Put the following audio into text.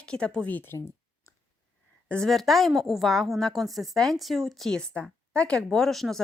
Та повітряні. Звертаємо увагу на консистенцію тіста, так як борошно.